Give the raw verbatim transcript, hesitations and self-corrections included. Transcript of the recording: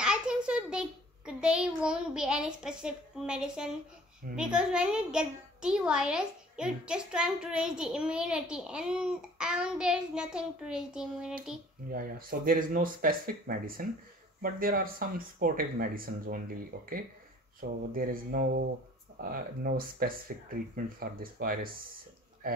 I think so. They they won't be any specific medicine Hmm. because when you get the virus, you're just trying to raise the immunity, and, and there's nothing to raise the immunity. Yeah, yeah. So there is no specific medicine, but there are some supportive medicines only. Okay, so there is no uh, no specific treatment for this virus.